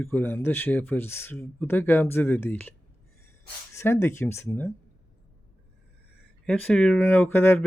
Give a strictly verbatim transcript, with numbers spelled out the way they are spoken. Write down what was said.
Büyük oranda şey yaparız. Bu da Gamze de değil. Sen de kimsin lan? Hepsi birbirine o kadar.